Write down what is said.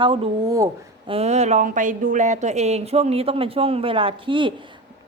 าดู เออ ลองไปดูแลตัวเอง ช่วงนี้ต้องเป็นช่วงเวลาที่